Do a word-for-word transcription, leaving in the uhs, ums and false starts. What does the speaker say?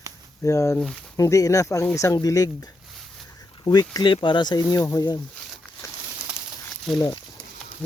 Ayan, hindi enough ang isang dilig. Weekly para sa inyo. Ayan. Wala.